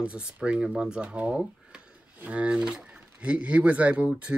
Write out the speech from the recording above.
One's a spring and one's a hole. And he was able to